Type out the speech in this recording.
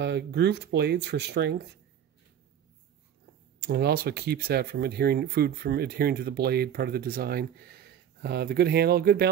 Grooved blades for strength. And it also keeps that from adhering, food from adhering to the blade, part of the design. The good handle, good balance.